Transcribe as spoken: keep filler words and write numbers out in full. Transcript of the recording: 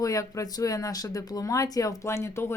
Як працює наша дипломатія, в плані того,